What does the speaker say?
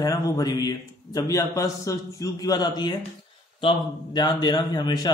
है ना वो भरी हुई है। जब भी आपके पास क्यूब की बात आती है तो आप ध्यान देना कि हमेशा।